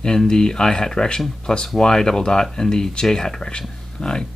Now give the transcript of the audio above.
in the I hat direction plus y double dot in the j hat direction. I